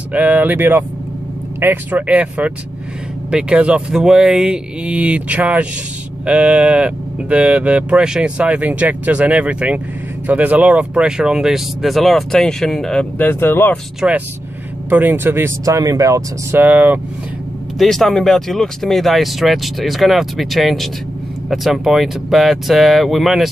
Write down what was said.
A little bit of extra effort because of the way he charges the pressure inside the injectors and everything. So there's a lot of pressure on this, there's a lot of tension, there's a lot of stress put into this timing belt. So this timing belt, it looks to me that it's stretched, it's gonna have to be changed at some point, but we managed.